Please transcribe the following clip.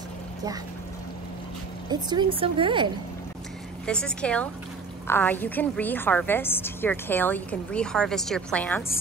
Yeah, it's doing so good. This is kale. You can reharvest your kale. You can reharvest your plants.